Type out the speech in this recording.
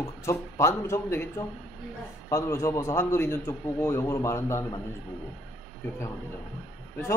반으로 접으면 되겠죠? 네. 반으로 접어서 한글 있는 쪽 보고 영어로 말한 다음에 맞는지 보고 그렇게 하면 되잖아요.